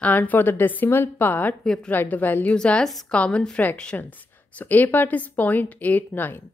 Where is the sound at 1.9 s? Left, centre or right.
Left.